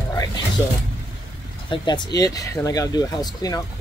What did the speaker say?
All right, so I think that's it. Then I got to do a house clean out.